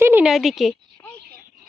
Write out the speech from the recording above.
চিনি না ওইদিকে।